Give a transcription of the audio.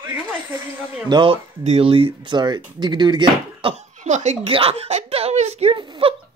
You know my cousin got me a Nope, delete. Sorry. You can do it again. Oh my god, that was your fault.